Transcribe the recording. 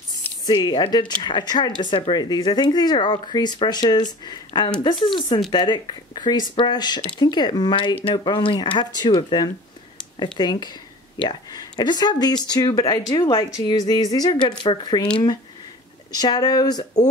See, I tried to separate these. I think these are all crease brushes. This is a synthetic crease brush. I think it might, nope, only, I have two of them, I think. Yeah, I just have these two, but I do like to use these. These are good for cream shadows.